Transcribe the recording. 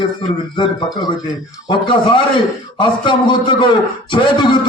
ఇద్దరిని పక్కకు పెట్టి ఒక్కసారి హస్తం గుర్తుకు చేతి గుర్తు.